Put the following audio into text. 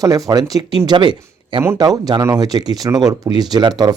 Forensic team যাবে, এমনটাও জানানো হয়েছে কৃষ্ণনগর পুলিশ জেলার তরফে।